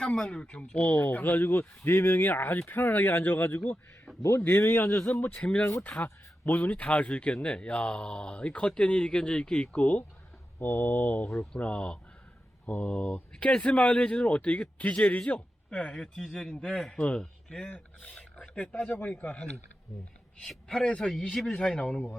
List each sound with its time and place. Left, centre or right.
0.0 s speech: centre
0.9 s speech: left
1.8 s speech: left
4.7 s speech: left
6.0 s speech: left
10.6 s speech: left; by 16.5 s centre
16.5 s speech: centre
16.7 s speech: centre
17.0 s speech: centre
20.4 s speech: centre